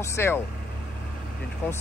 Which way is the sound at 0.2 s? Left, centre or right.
Centre.